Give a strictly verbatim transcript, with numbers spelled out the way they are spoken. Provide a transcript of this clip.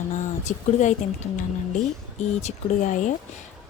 చిక్కుడుకాయ తెంపుతున్నానండి. ఈ చిక్కుడుకాయ.